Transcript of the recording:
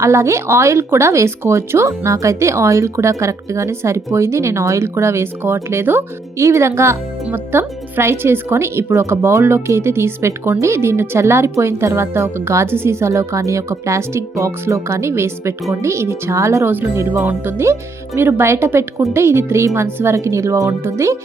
అలాగే ఆయిల్ కూడా వేసుకోవచ్చు. నాకైతే ఆయిల్ కూడా కరెక్ట్గానే సరిపోయింది. నేను ఆయిల్ కూడా వేసుకోవట్లేదు. ఈ విధంగా మొత్తం ఫ్రై చేసుకొని ఇప్పుడు ఒక బౌల్లోకి అయితే తీసి పెట్టుకోండి. దీన్ని చల్లారిపోయిన తర్వాత ఒక గాజు సీసాలో కానీ ఒక ప్లాస్టిక్ బాక్స్లో కానీ వేసి పెట్టుకోండి. ఇది చాలా రోజులు నిల్వ ఉంటుంది. మీరు బయట పెట్టుకుంటే ఇది 3 మంత్స్ వరకు నిల్వ ఉంటుంది.